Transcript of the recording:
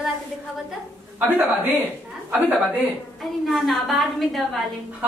दबा के दिखावा त। अभी दबा दे, अभी दबा दे। अरे ना ना, बाद में दबा ले।